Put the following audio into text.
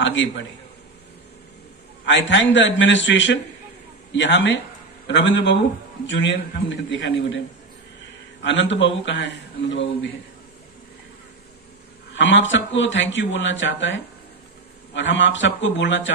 आगे बढ़े। I thank the administration. यहाँ में रविंद्र बाबू जूनियर हमने देखा नहीं वो टाइम, अनंत बाबू कहाँ है? अनंत बाबू भी है। हम आप सबको thank you बोलना चाहता है और हम आप सबको बोलना चाहते।